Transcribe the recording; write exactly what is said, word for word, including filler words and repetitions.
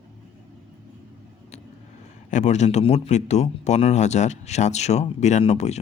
এ পর্যন্ত মোট মৃত্যু পনেরো হাজার সাতশো বিরানব্বই জন।